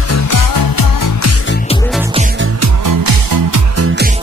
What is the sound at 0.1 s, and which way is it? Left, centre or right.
Music, left.